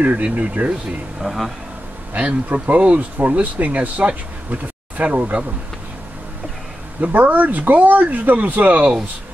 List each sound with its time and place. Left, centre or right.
0.0 s speech: right
1.2 s speech: centre
2.1 s speech: right
7.0 s speech: right